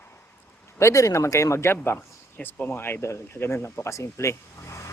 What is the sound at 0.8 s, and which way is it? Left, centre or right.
Speech, left.